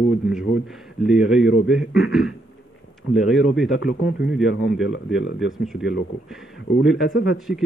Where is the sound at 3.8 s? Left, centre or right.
Left.